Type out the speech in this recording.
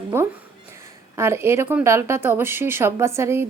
আর এরকম ডালটা তো অবশ্যই সব বাচ্চারই।